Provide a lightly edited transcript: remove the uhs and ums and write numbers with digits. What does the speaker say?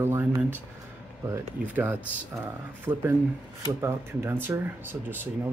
Alignment, but you've got flip in, flip out condenser. So just so you know,